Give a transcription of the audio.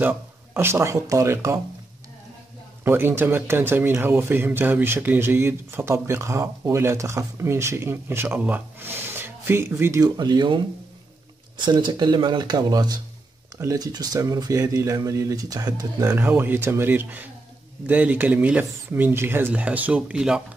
سأشرح الطريقة، وإن تمكنت منها وفهمتها بشكل جيد فطبقها ولا تخف من شيء إن شاء الله. في فيديو اليوم سنتكلم عن الكابلات التي تستعمل في هذه العملية التي تحدثنا عنها، وهي تمرير ذلك الملف من جهاز الحاسوب إلى.